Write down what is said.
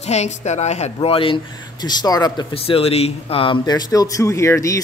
Tanks that I had brought in to start up the facility. There's still two here. These